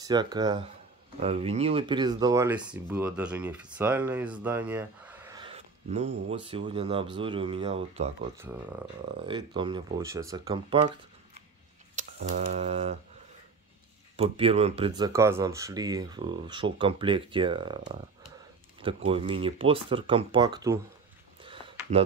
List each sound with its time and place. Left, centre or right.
0.0 s speech: centre
9.2 s speech: centre
11.9 s speech: right
14.1 s speech: right
19.0 s speech: centre
21.4 s a sound: centre